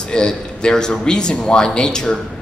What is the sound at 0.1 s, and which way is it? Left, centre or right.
Speech, left.